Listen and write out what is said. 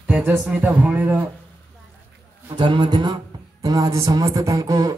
ତେଜସ୍ମିତା ଭଉଣୀର ଜନ୍ମଦିନ, ତେଣୁ ଆଜି ସମସ୍ତେ ତାଙ୍କୁ।